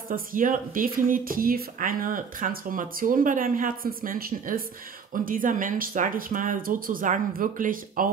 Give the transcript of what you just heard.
Dass hier definitiv eine Transformation bei deinem Herzensmenschen ist und dieser Mensch, sage ich mal, sozusagen wirklich